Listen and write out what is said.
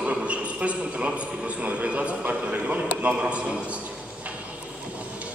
Виборчим списком Тернопільської обласної організації партії регіонів під номером 17.